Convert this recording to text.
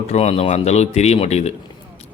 அந்தளவுக்கு தெரிய மாட்டேங்குது.